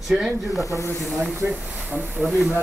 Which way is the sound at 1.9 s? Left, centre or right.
Right.